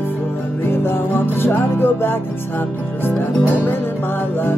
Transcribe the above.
Before I leave, I want to try to go back in time to just that moment in my life.